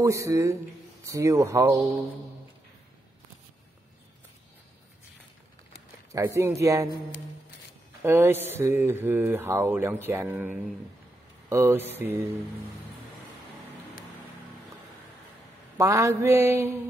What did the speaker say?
19号，在今天20号2020 8月。